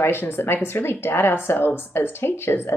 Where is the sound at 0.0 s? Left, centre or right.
Left.